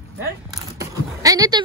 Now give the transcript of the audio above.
Ai, nete.